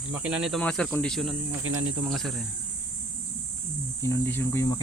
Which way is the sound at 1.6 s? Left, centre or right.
Right.